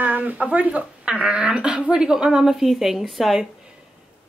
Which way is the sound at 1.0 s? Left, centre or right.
Right.